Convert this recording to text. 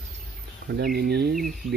Kemudian ini.